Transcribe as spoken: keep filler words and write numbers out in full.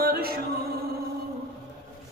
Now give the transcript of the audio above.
সুর।